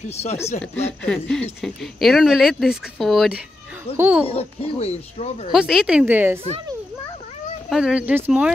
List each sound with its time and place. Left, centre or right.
0.1 s speech: left
0.6 s speech: centre
4.3 s speech: left
5.5 s speech: centre
7.7 s speech: centre